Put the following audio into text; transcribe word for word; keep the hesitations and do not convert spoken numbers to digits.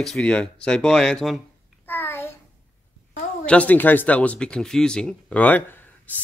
Next video. Say bye, Anton. Bye. Just in case that was a bit confusing, all right?